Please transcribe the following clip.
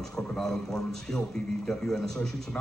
Corporate Auto, Borman Steel, BBW and Associates.